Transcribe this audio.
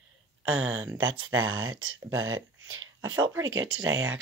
That's that. But I felt pretty good today, actually.